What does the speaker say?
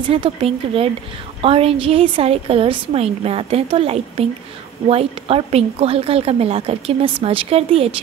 हैं तो pink, red, orange, यही सारे कलर्स माइंड में आते हैं। तो light pink, white और पिंक को हल्का हल्का मिला करके मैं स्मज कर दी। अच्छे।